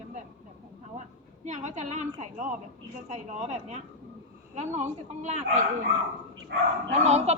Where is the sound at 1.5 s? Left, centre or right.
Right.